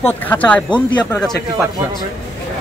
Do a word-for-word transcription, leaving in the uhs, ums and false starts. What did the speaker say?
খাঁচায় বন্দি আপনার কাছে একটি পাখি আছে।